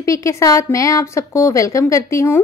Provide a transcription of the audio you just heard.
के साथ मैं आप सबको welcome करती हूँ।